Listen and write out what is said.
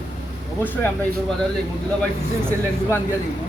অবশ্যই আমরা ঈদর বাজারো যাইমু, দুলাভাই পিছে পিছে লেঙ্গুর বান্ধিয়া যাইমু।